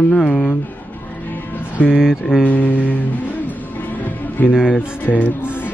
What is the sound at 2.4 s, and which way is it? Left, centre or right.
Music, left.